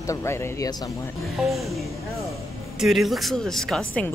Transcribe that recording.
The right idea somewhat. Holy hell. Dude, it looks so disgusting.